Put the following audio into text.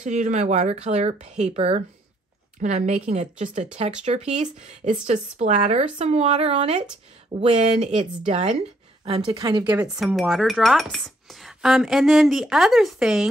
To do to my watercolor paper when I'm making it just a texture piece is to splatter some water on it when it's done, to kind of give it some water drops. And then the other thing